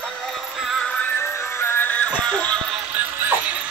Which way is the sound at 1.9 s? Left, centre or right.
Centre.